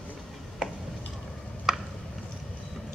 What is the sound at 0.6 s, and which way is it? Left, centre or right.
Tick-tock, right.